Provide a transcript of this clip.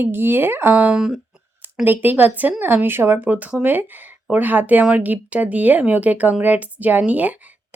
গিয়ে দেখতেই পাচ্ছেন আমি সবার প্রথমে ওর হাতে আমার গিফটটা দিয়ে আমি ওকে কংগ্রাটস জানিয়ে।